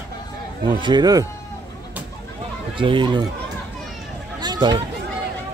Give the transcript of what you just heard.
Mus tsev lawm. Dlej lug tawm.